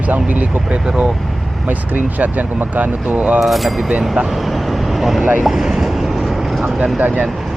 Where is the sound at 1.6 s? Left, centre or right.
Right.